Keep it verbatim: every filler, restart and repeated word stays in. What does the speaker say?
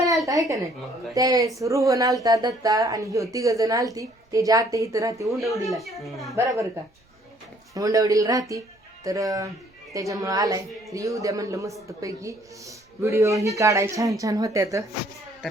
आलता आहे का नाही त्यावेळेस? रोहन आलता, दत्ता आणि ह्यो तिघ जण आलती. त्याच्या आत्या इथं राहते उंडवडीला, बरोबर का? उंडवडीला राहती. तर अं, त्याच्यामुळं आलाय. तर येऊ द्या म्हणलं, मस्त पैकी व्हिडिओ ही काढाय छान छान होत्या. तर.